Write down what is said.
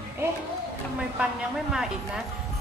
เอ๊ะ ทำไมปันยังไม่มาอีกนะ